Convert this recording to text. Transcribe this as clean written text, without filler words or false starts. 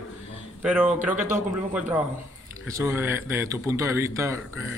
Pero creo que todos cumplimos con el trabajo. Jesús, de tu punto de vista,